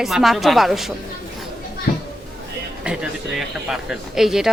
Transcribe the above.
মাত্র 1200। এটার ভিতরে একটা পার্পেল। এই যে এটা।